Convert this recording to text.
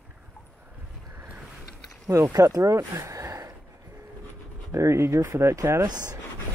Little cutthroat. Very eager for that caddis.